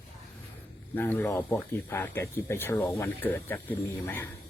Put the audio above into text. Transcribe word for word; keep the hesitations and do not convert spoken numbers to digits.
นั่งรอพวกที่พาแกจีไปฉลองวันเกิดจักจะมีไหม